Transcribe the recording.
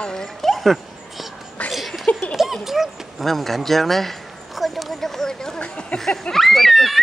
咩咁緊張呢？